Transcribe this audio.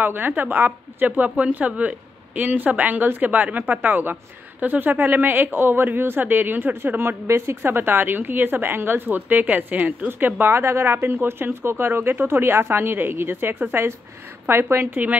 पाओगे ना तब आप, जब आपको इन सब एंगल्स के बारे में पता होगा। तो सबसे पहले मैं एक ओवरव्यू सा दे रही हूँ, छोटा छोटा बेसिक सा बता रही हूँ कि ये सब एंगल्स होते कैसे हैं। तो उसके बाद अगर आप इन क्वेश्चंस को करोगे तो थोड़ी आसानी रहेगी। जैसे एक्सरसाइज 5.3 में।